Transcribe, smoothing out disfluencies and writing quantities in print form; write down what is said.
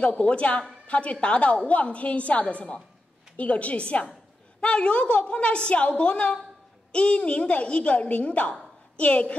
个国家，他去达到望天下的什么一个志向。那如果碰到小国呢？依您的一个领导，也可。